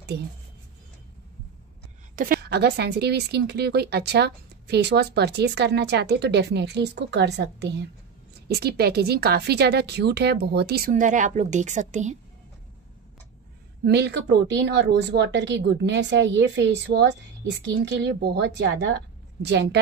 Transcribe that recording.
हैं। तो फिर अगर सेंसिटिव स्किन के लिए कोई अच्छा face wash purchase करना चाहते हैं तो डेफिनेटली इसको कर सकते हैं। इसकी पैकेजिंग काफ़ी ज़्यादा क्यूट है, बहुत ही सुंदर है, आप लोग देख सकते हैं। मिल्क प्रोटीन और रोज़ वाटर की गुडनेस है। ये face wash skin के लिए बहुत ज़्यादा जेंटल।